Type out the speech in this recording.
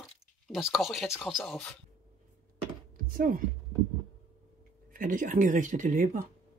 Und das koche ich jetzt kurz auf. So, fertig angerichtete Leber.